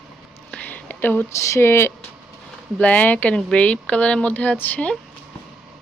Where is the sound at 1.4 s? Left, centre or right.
Left.